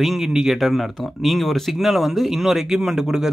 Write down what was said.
Ring இண்டிகேட்டர்னு அர்த்தம். நீங்கள் ஒரு சிக்னலை வந்து இன்னொரு எக்யூப்மெண்ட் கொடுக்கறது.